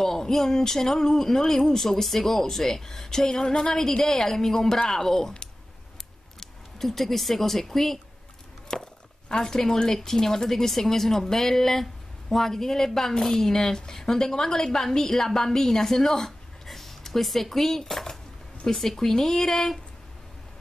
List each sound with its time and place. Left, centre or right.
0.0 s speech: centre
6.4 s speech: centre
8.7 s a woman's voice: left